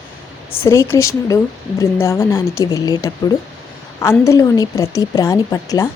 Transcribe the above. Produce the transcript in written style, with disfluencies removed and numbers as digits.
శ్రీకృష్ణుడు బృందావనానికి వెళ్ళేటప్పుడు అందులోని ప్రతి ప్రాణి పట్ల.